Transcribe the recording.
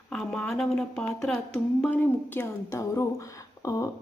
ಆ ಮಾನವನ ಪಾತ್ರ ತುಂಬಾ ಮುಖ್ಯ ಅಂತ ಅವರು.